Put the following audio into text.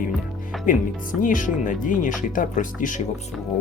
Він міцніший, надійніший та простіший в обслуговуванні.